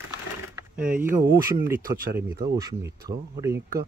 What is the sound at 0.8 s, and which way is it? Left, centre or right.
Speech, right.